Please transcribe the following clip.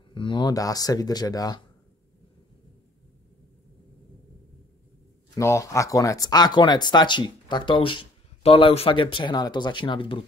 No, dá se vydržet, dá. No a konec, stačí. Tak to už, tohle už fakt je přehnané, to začíná být brutální.